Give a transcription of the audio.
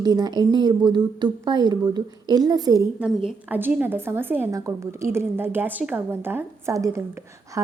ಎಣ್ಣೆ ಇರ್ಬೋದು, ತುಪ್ಪ ಇರ್ಬೋದು, ಎಲ್ಲ ಸೇರಿ ನಮಗೆ ಅಜೀರ್ಣದ ಸಮಸ್ಯೆಯನ್ನು ಕೊಡ್ಬೋದು. ಇದರಿಂದ ಗ್ಯಾಸ್ಟ್ರಿಕ್ ಆಗುವಂತಹ ಸಾಧ್ಯತೆ ಉಂಟು.